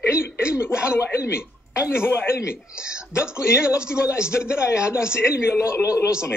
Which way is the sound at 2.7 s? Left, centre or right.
Centre.